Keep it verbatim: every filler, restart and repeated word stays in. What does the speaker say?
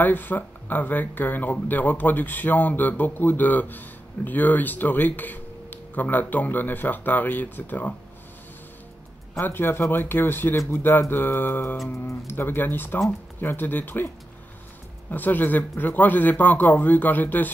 Life avec une, des reproductions de beaucoup de lieux historiques, comme la tombe de Nefertari, et cetera. Ah, tu as fabriqué aussi les Bouddhas d'Afghanistan qui ont été détruits? Ah, ça, je les ai, je crois que je les ai pas encore vus. Quand j'étais